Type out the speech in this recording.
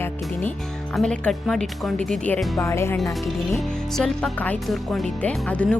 ಹಾಕಿದ್ದೀನಿ. ಆಮೇಲೆ ಕಟ್ ಮಾಡಿ ಇಟ್ಕೊಂಡಿದ್ದಿದ್ದು 2 ಬಾಳೆಹಣ್ಣು ಹಾಕಿದ್ದೀನಿ. ಸ್ವಲ್ಪ ಕಾಯಿ ತುರ್ಕೊಂಡಿದ್ದೆ, ಅದನ್ನು.